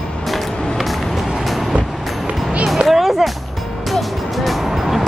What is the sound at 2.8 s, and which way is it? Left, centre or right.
Music, centre.